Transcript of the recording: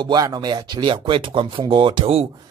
Bwana umeachilia kwetu kwa mfungo wote huu.